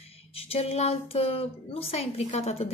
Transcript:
Și celălalt nu s-a implicat atât de